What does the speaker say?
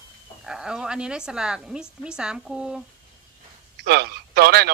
เอาอันนี้ในสลากมีสามคู่ เออต่อได้